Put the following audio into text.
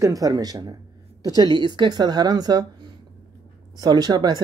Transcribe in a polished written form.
Confirmation है। तो चलिए इसका एक साधारण सा सॉल्यूशन अपन ऐसे।